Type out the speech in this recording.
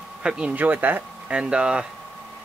Hope you enjoyed that, and